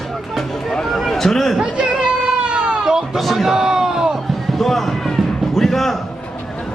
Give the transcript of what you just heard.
저는 맞습니다. 또한 우리가.